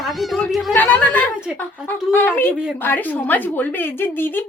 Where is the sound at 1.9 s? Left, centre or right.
Left.